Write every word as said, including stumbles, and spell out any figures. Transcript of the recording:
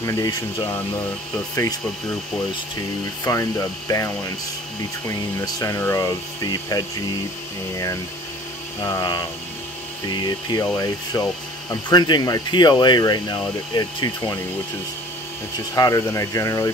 Recommendations on the, the Facebook group was to find a balance between the center of the P E T G and um, the P L A. So I'm printing my P L A right now at, at two twenty, which is it's just hotter than I generally